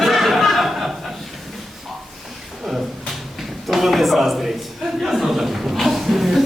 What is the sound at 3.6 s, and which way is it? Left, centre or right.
A man's voice, centre.